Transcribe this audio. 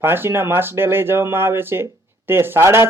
ફાંસીના માસડે લઈ જવામાં આવે છે. તે સાડા